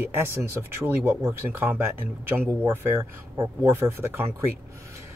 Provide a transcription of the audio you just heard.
The essence of truly what works in combat and jungle warfare or warfare for the concrete.